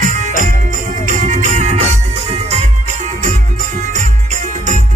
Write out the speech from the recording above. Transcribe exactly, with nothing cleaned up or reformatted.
(no speech)